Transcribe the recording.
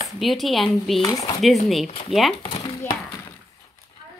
Beauty and Beast Disney, yeah? Yeah.